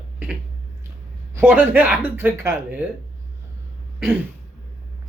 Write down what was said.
உடனே அடுத்த காலு.